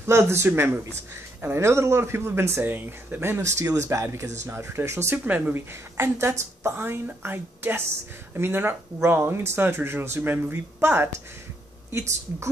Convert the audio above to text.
Love the Superman movies. And I know that a lot of people have been saying that Man of Steel is bad because it's not a traditional Superman movie, and that's fine, I guess. I mean, they're not wrong, it's not a traditional Superman movie, but it's good.